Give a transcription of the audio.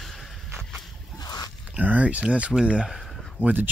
All right, so that's where the